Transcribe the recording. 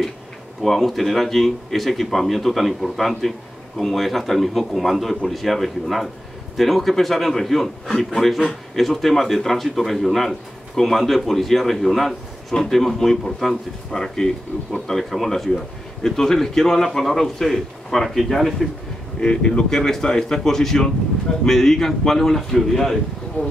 Podamos tener allí ese equipamiento tan importante como es hasta el mismo comando de policía regional. Tenemos que pensar en región y por eso esos temas de tránsito regional, comando de policía regional, son temas muy importantes para que fortalezcamos la ciudad. Entonces les quiero dar la palabra a ustedes para que ya en lo que resta de esta exposición me digan cuáles son las prioridades.